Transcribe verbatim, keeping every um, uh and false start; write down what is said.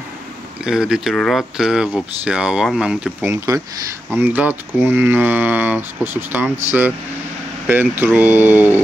Deteriorat vopseaua în mai multe puncte. Am dat cu, un, cu o substanță pentru